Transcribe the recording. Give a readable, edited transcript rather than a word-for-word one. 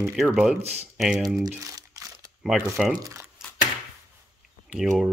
Earbuds and microphone. Your